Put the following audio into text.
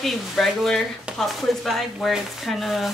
The regular PopQuiz bag where it's kind of